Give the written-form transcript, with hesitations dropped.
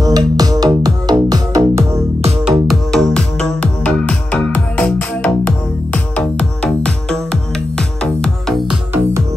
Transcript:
(no speech)